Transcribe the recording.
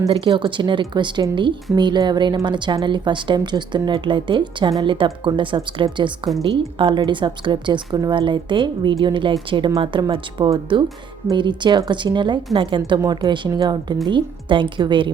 అందరికీ ఒక చిన్న రిక్వెస్ట్ అండి. మీలో ఎవరైనా మన ఛానల్ని ఫస్ట్ టైం చూస్తున్నట్లయితే ఛానల్ని తప్పకుండా సబ్స్క్రైబ్ చేసుకోండి. ఆల్రెడీ సబ్స్క్రైబ్ చేసుకున్న వాళ్ళైతే వీడియోని లైక్ చేయడం మాత్రం మర్చిపోవద్దు. మీరు ఇచ్చే ఒక చిన్న లైక్ నాకు ఎంతో మోటివేషన్గా ఉంటుంది. Thank you very.